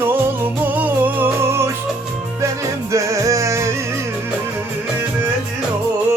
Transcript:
Olmuş, benim değil elin.